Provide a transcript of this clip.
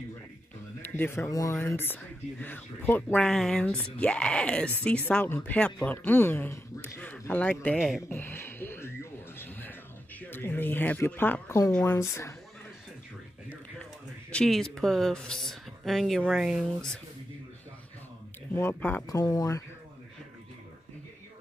Different ones. Pork rinds. Yes, sea salt and pepper. I like that. And then you have your popcorns, cheese puffs, onion rings, more popcorn.